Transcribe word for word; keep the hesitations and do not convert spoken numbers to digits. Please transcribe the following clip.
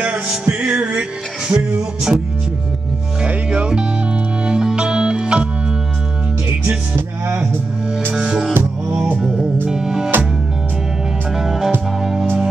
Are spirit-filled preachers. There you go. They just right from wrong.